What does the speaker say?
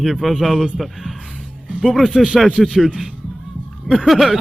Пожалуйста. Попроси ще чуть-чуть.